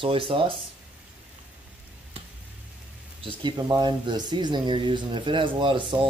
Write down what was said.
Soy sauce. Just keep in mind the seasoning you're using, if it has a lot of salt,